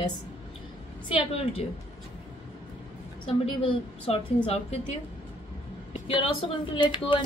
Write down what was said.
See, I told you, somebody will sort things out with you. You're also going to let go and